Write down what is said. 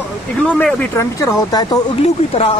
इग्लू में अभी टेम्परेचर होता है तो इग्लू की तरह।